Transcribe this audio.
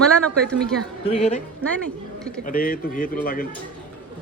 मला नकोय, तुम्ही घ्या. तुम्ही घे रे. नाही नाही, ठीक आहे. अरे तू घे, तुला लागेल.